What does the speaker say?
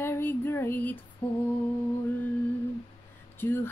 Very grateful to.